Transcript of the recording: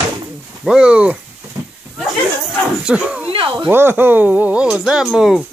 Whoa! No. Whoa, what was that move?